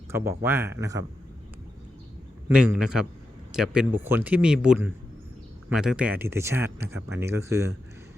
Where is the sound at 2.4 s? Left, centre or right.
Centre.